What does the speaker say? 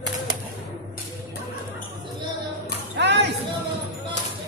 Nice!